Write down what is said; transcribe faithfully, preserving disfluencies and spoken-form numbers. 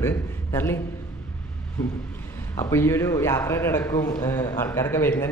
Charlie. അപ്പോൾ ഈ ഒരു യാത്രയുടെ ഇടക്കും ആൾക്കാരൊക്കെ വരുന്ന.